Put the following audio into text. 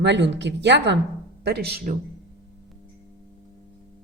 Малюнків я вам перешлю.